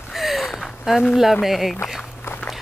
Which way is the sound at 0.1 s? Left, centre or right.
Centre.